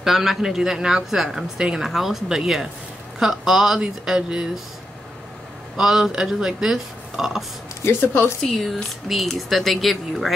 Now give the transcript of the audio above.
But I'm not gonna do that now because I'm staying in the house. But yeah, cut all these edges, all those edges like this off. You're supposed to use these that they give you, right?